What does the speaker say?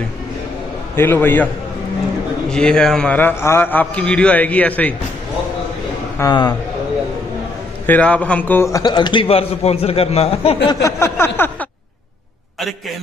Hello भैया, ये है हमारा आपकी वीडियो आएगी ऐसे ही। हाँ, फिर आप हमको अगली बार स्पॉन्सर करना। अरे।